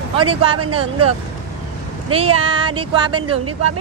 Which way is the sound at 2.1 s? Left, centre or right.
Centre.